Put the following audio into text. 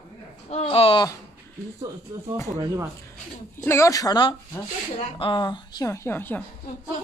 哦。你坐后边去吧。那个车呢？啊，行行行。